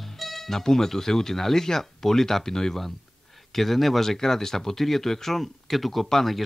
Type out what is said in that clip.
Να πούμε του Θεού την αλήθεια, πολύ τάπεινε ο Ιβάν. Και δεν έβαζε κράτη στα ποτήρια του εξών και του κοπάναγε.